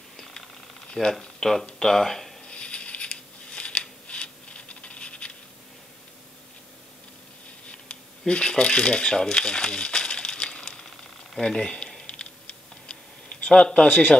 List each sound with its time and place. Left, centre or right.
1.0 s speech: centre
2.4 s scissors: left
7.6 s a sound: left
8.3 s speech: left
12.1 s computer keyboard: left